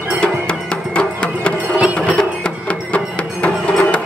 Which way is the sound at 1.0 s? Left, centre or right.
Centre.